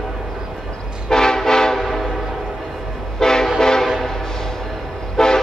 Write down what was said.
(no speech)